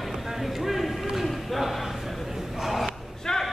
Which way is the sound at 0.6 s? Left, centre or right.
Centre.